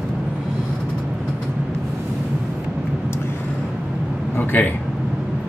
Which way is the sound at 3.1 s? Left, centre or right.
Left.